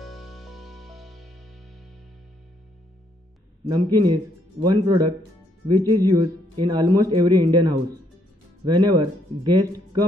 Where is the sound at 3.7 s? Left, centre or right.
Centre.